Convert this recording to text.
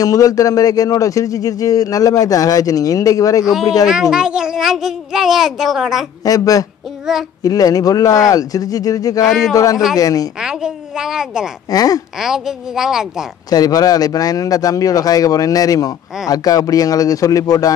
முதல் திறம் வரைக்கும் என்னோட சிரிச்சு சிரிச்சு நல்ல மாதிரி தான் காய்ச்சி. நீங்கள் இன்றைக்கு வரைக்கும் எப்படி காய்ச்சிங்க? இப்போ இல்லை, நீ பொருளால் சிரிச்சு சிரிச்சு காரியத்தோடான் இருக்க நீ. சரி பரவாயில்ல. இப்போ நான் என்னடா தம்பியோட காய்க்க போகிறேன், என்ன அறியுமோ அக்கா அப்படி எங்களுக்கு சொல்லி போட்டா.